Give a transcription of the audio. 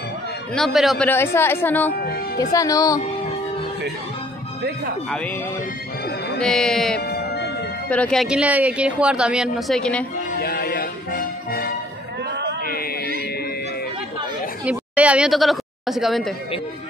No, pero esa no. Que esa no. A ver. Pero que a quién le quiere jugar también, no sé quién es. Ya. Ni puta idea, a mí me toca los básicamente.